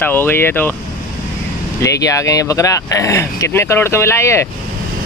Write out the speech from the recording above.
हो गई है तो लेके आ गए ये बकरा। कितने करोड़ का मिला ये?